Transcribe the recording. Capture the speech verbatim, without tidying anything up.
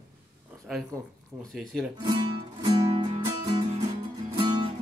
A ver, como, como se dijera.